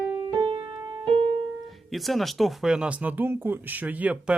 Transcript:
І це наштовхує нас на думку, що є